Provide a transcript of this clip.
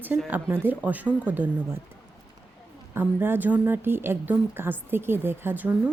আপনাদের অসংখ্য ধন্যবাদ। আমরা ঝর্ণাটি একদম কাছ থেকে দেখার জন্য।